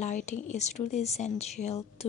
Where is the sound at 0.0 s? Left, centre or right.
Left.